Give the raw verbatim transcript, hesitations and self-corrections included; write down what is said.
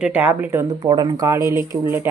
Tablet வந்து போடணும் காலையிலேக்கு உள்ள.